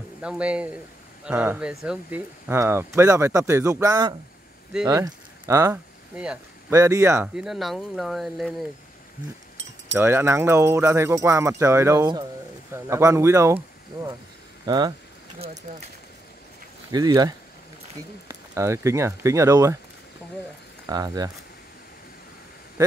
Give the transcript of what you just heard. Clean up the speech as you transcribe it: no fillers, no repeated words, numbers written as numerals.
Đam mê về sớm tí. À, bây giờ phải tập thể dục đã. Đi. Đấy. À? Đi à? Bây giờ đi à? Tí nó nắng nó lên này. Trời đã nắng đâu, đã thấy có qua mặt trời đâu. Sợ à, qua núi đâu. Đúng rồi. Hả? Cái gì đấy? Kính. À, cái kính à? Kính ở đâu đấy? Không biết rồi. À, thế à?